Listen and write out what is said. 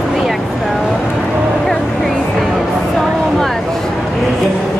The expo. Look how crazy. So much.